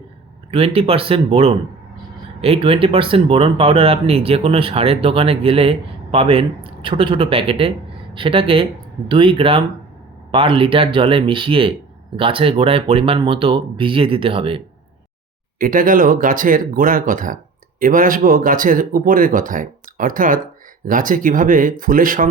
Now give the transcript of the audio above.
20% boron. এই 20% boron powder আপনি যে কোনো সারের দোকানে গেলে পাবেন ছোট ছোট প্যাকেটে। সেটাকে 2 গ্রাম পার লিটার জলে মিশিয়ে গাছের গোড়ায় পরিমাণ মতো ভিজিয়ে দিতে হবে। এটা গেল গাছের গোড়ার কথা। এবার আসবো গাছের উপরের কথায়, অর্থাৎ গাছে কিভাবে ফুলের সংখ্যা।